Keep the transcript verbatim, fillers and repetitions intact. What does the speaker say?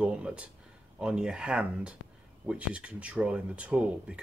Gauntlet on your hand, which is controlling the tool.